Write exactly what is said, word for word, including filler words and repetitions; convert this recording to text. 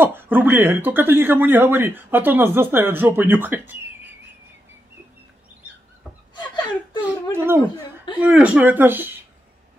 Рублей, говорит, только ты никому не говори, а то нас заставят жопы нюхать. Артур, Ну, ну и что, это ж...